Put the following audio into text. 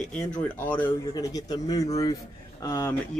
Android Auto. You're going to get the moonroof.